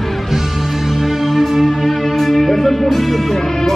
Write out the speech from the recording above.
Essas músicas.